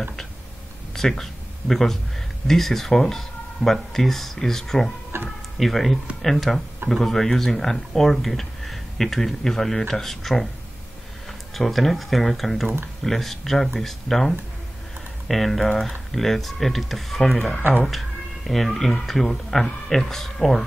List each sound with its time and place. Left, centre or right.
0.9 s speech: centre
5.1 s tick-tock: right
5.6 s speech: centre
11.5 s speech: centre
17.4 s speech: left
18.5 s speech: centre